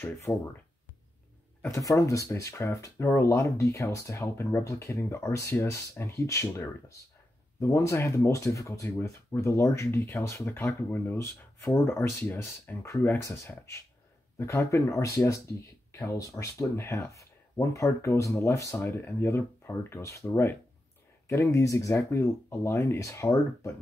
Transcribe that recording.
Straightforward. At the front of the spacecraft, there are a lot of decals to help in replicating the RCS and heatshield areas. The ones I had the most difficulty with were the larger decals for the cockpit windows, forward RCS, and crew access hatch. The cockpit and RCS decals are split in half. One part goes on the left side and the other part goes for the right. Getting these exactly aligned is hard, but